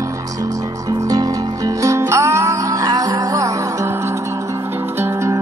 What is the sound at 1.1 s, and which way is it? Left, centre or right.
Music, right.